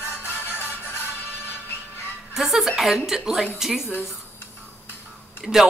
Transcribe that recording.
Does this end? Like, Jesus. No.